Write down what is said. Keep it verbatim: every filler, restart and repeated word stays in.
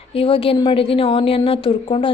ಇವಾಗ ಏನು ಮಾಡಿದ್ದೀನಿ, ಆನಿಯನ್ನ ತುರ್ಕೊಂಡು.